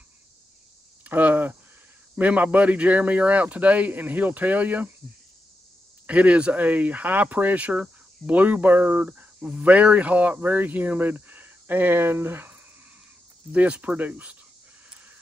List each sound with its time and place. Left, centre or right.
1.0 s a sound: right
2.1 s speech: centre
6.0 s speech: centre